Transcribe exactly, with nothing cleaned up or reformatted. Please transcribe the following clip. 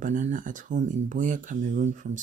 Banana at home in Buea, Cameroon from.